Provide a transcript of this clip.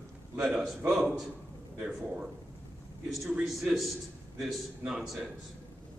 Let us vote, therefore, is to resist this nonsense.